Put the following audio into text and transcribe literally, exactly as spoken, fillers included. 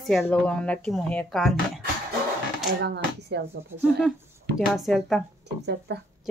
Sel lo ang la ki mo he kan he. Ai bang a ki sel zo pha zo. Ki ha sel ta. Thip chat ta.